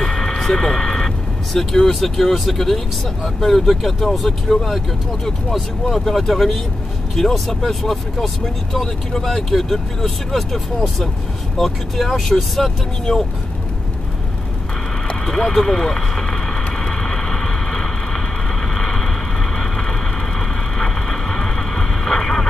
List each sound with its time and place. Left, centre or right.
0.0 s vehicle: centre
0.6 s speech: centre
15.2 s vehicle: centre